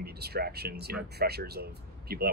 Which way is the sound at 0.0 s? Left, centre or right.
Right.